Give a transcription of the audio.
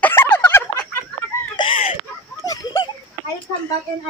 I'll come back and